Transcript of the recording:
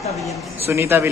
Sunita.